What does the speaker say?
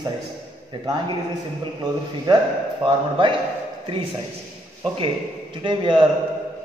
Sides. A triangle is a simple closed figure formed by three sides. Okay, today we are